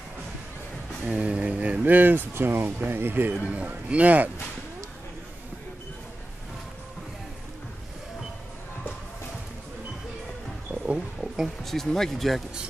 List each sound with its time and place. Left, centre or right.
1.0 s speech: right
3.4 s speech: right
11.1 s a sound: centre
11.6 s speech: centre